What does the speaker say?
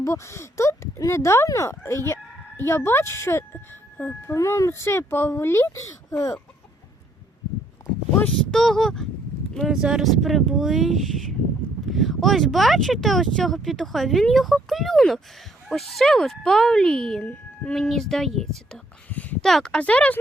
Бо тут недавно я бачу, що, по-моєму, це павлін ось того ми зараз приближ. Ось бачите, ось цього петуха, він його клюнув. Ось це от павлін, мені здається так. Так, а зараз.